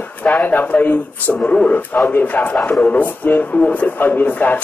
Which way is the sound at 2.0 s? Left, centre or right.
Left.